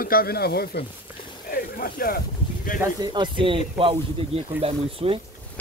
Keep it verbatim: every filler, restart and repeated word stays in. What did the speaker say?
Ka vin avè, frè. Ça c'est ancien Croix-Rouge te gen kon bay moun soin.